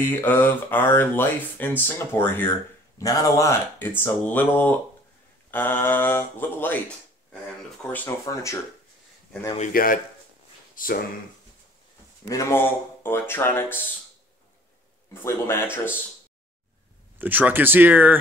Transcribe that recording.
Of our life in Singapore here. Not a lot. It's a little light, and of course no furniture. And then we've got some minimal electronics, inflatable mattress. The truck is here.